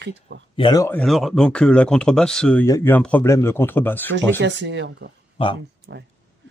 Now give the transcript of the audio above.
Quoi. Et alors, donc la contrebasse, il y a eu un problème de contrebasse, je crois. Moi, je l'ai cassé encore. Voilà. Ouais.